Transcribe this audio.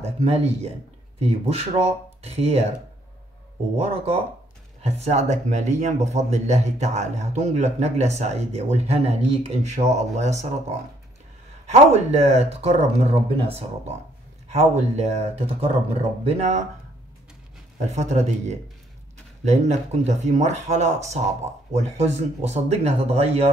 ماليا، في بشرى خير وورقة هتساعدك ماليا بفضل الله تعالى، هتنقلك نقلة سعيدة والهنا ليك إن شاء الله يا سرطان. حاول تقرب من ربنا يا سرطان، حاول تتقرب من ربنا الفترة دي، لأنك كنت في مرحلة صعبة والحزن، وصدقني هتتغير.